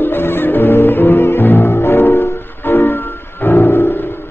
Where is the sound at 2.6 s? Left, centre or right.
Left.